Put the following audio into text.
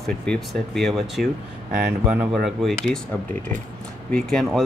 Pips that we have achieved, and 1 hour ago it is updated. We can